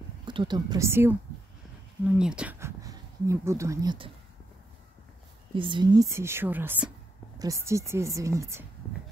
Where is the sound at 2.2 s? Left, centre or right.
Centre.